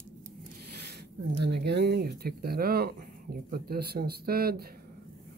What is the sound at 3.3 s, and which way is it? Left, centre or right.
Speech, right.